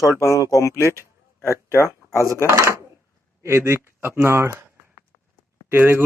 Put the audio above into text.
Short বানানো complete একটা আজকে। এদিক আপনার।